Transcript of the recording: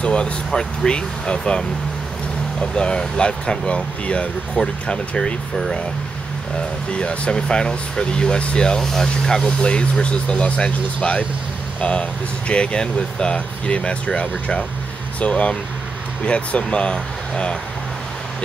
So this is part 3 of the live the recorded commentary for the semifinals for the USCL, Chicago Blaze versus the Los Angeles Vibe. This is Jay again with FIDE Master Albert Chow. So we had some.